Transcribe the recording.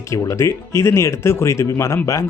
சிக்கியுள்ளது. இதனையடுத்து குறித்த விமானம்.